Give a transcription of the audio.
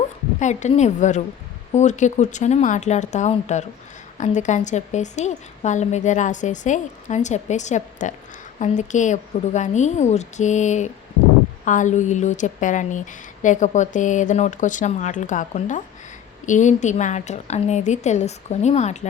పెట్టనివ్వరు, ఊరికే కూర్చొని మాట్లాడుతూ ఉంటారు. అందుకని చెప్పేసి వాళ్ళ మీద రాసేసేయి అని చెప్పేసి చెప్తారు. అందుకే ఎప్పుడు కానీ ఊరికే వాళ్ళు వీళ్ళు చెప్పారని లేకపోతే ఏదో నోటికొచ్చిన మాటలు కాకుండా ఏంటి మ్యాటర్ అనేది తెలుసుకొని మాట్లాడాలి.